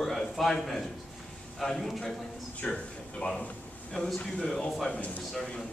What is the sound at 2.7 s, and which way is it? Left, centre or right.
A man's voice, centre.